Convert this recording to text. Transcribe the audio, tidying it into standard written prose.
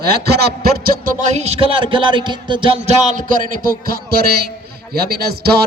এখনো পর্যন্ত মহিষখোলার গ্যালারি কিন্তু জল জল করেনি পক্ষান্তরে ইয়ামিন স্টার।